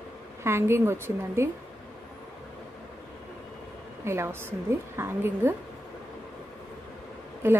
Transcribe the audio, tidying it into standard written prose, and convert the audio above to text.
Hanging వచ్చిందండి, ఇలా వస్తుంది హ్యాంగింగ్. ఇలా.